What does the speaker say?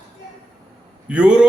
Euro.